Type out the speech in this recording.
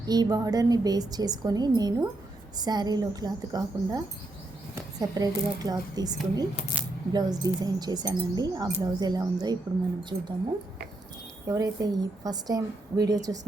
ఈ బార్డర్ని బేస్ చేసుకొని నేను శారీలో క్లాత్ కాకుండా సపరేట్గా క్లాత్ తీసుకుని బ్లౌజ్ డిజైన్ చేశానండి. ఆ బ్లౌజ్ ఎలా ఉందో ఇప్పుడు మనం చూద్దాము. ఎవరైతే ఈ first time video చూస్తున్న